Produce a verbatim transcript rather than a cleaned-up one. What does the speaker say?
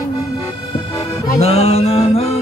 На-на-на.